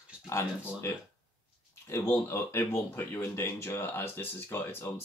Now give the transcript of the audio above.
Just be careful, it won't put you in danger, as this has got its own